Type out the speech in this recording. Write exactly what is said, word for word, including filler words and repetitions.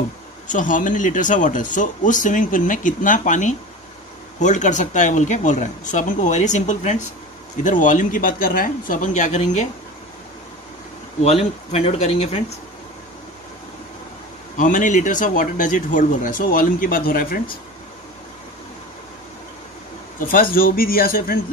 So how many litres of water, so उस swimming pool में कितना पानी होल्ड कर सकता है बोल के बोल रहा है। सो अपन को very simple friends, इधर वॉल्यूम की बात कर रहा है। सो अपन क्या करेंगे, volume find out करेंगे friends. How many litres of water does it hold बोल रहा है। सो वॉल्यूम की बात हो रहा है फ्रेंड्स। तो फर्स्ट जो भी दिया सो फ्रेंड्स।